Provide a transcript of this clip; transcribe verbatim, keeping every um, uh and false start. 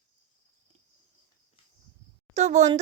তো বন্ধু।